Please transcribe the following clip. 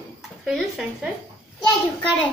Is this Sensei? Yeah, you got it.